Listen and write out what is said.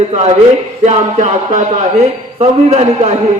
आहे, ते आमच्या हक्काचं आहे, संविधानिक आहे.